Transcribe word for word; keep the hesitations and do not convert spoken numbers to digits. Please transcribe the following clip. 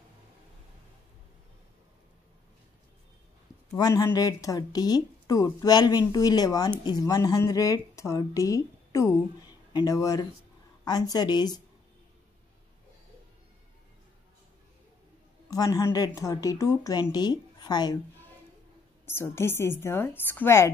one hundred thirty-two. twelve into eleven is one hundred thirty-two and our answer is one hundred thirty-two twenty-five. So this is the square.